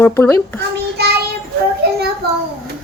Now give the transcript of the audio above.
Purple wimp. Mommy, Daddy broken a bone.